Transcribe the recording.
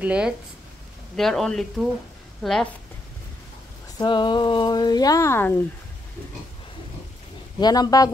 Piglets. There are only two left. So, yan. Yan ang bago.